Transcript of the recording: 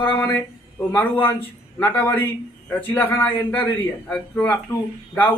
মানে Maruganj, Natabari, Chilakhana entire area, up to.